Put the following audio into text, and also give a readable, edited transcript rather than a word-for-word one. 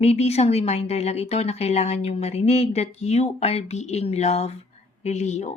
Maybe isang reminder lang ito na kailangan niyong marinig that you are being loved, Leo.